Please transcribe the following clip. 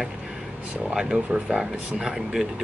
So I know for a fact it's not good to do.